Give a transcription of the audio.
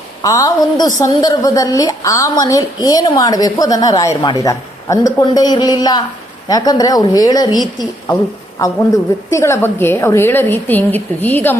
ಆ ಒಂದು ಸಂದರ್ಭದಲ್ಲಿ ಆ ಮನೇಲಿ ಏನು ಮಾಡಬೇಕು ಅದನ್ನು ರಾಯರು ಮಾಡಿದ್ದಾರೆ. ಅಂದುಕೊಂಡೇ ಇರಲಿಲ್ಲ. ಯಾಕಂದರೆ ಅವ್ರು ಹೇಳೋ ರೀತಿ, ಅವರು ಆ ಒಂದು ವ್ಯಕ್ತಿಗಳ ಬಗ್ಗೆ ಅವ್ರು ಹೇಳೋ ರೀತಿ ಹಿಂಗಿತ್ತು. ಈಗ.